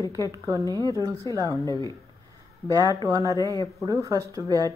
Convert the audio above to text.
Cricket కొన్ని rules ఇలా ఉండేవి. బ్యాట్ ఓనరే ఎప్పుడు ఫస్ట్ బ్యాట్.